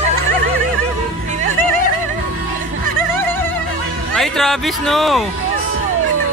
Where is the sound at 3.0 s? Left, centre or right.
Centre.